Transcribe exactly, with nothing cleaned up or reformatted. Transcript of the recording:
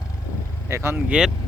এখন গেট।